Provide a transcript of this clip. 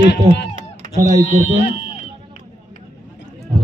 चढाई करतो.